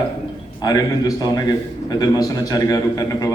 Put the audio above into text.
6 ఏళ్ళ నుంచి చూస్తా ఉన్నా. పెద్దలు మసూనాచారి గారు, కర్ణప్రభ.